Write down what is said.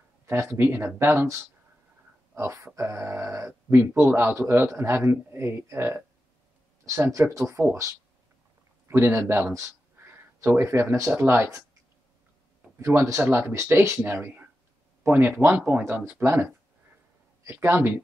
It has to be in a balance of being pulled out to Earth and having a centripetal force within that balance. So if you have a satellite, if you want the satellite to be stationary, pointing at one point on this planet, it can't be.